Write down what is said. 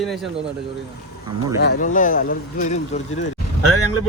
അമ്മ വിളിക്കുന്നു. അതിനുള്ള അലർജി വരും, ചൊറിച്ചില് വരും. അതായത് ഞങ്ങൾ.